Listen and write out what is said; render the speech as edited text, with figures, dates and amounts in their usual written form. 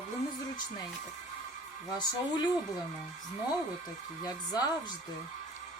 Незручненько. Ваша улюблена, знову таки, як завжди.